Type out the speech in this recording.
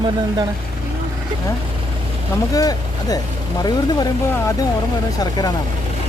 വരുന്നത് എന്താണ്? നമുക്ക് അതെ, മറയൂർ എന്ന് പറയുമ്പോൾ ആദ്യം ഓർമ്മ വരുന്നത് ശർക്കര എന്നാണ്.